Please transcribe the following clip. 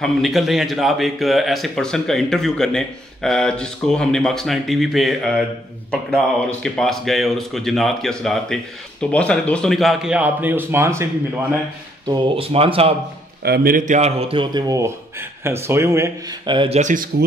हम निकल रहे हैं जनाब एक ऐसे पर्सन का इंटरव्यू करने जिसको हमने मैक्स 9 TV पे पकड़ा और उसके पास गए और उसको जिन्नात के असरात थे। तो बहुत सारे दोस्तों ने कहा कि आपने उस्मान से भी मिलवाना है। तो उस्मान साहब मेरे तैयार होते होते वो सोए हुए हैं। जैसे स्कूल।